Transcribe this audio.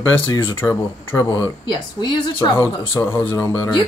Best to use a treble hook. Yes, we use a treble hook. So it holds it on better. You